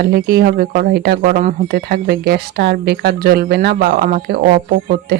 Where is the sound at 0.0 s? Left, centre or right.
Right.